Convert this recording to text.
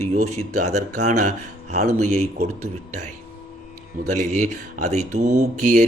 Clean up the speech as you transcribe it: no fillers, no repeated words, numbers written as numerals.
யோசித்து அதற்கான ஆளுமையை கொடுத்து விட்டாய். முதலில் அதை தூக்கி.